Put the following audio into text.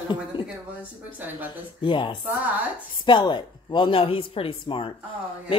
I don't want them to get really super excited about this. Yes. But spell it. Well, no, he's pretty smart. Oh, yeah.